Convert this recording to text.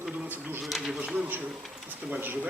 Я думаю, це дуже є важливо, що фестиваль живе.